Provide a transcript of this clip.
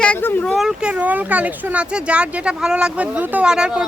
একদম রোলকে role collection আছে, যার যেটা ভালো লাগবে দ্রুত অর্ডার করবেন।